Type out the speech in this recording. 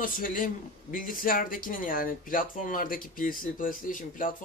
Söyleyeyim, bilgisayardakinin, yani platformlardaki PC, PlayStation platform.